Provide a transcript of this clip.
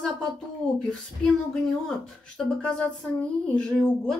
Потупив, спину гнет, чтобы казаться ниже и угодно.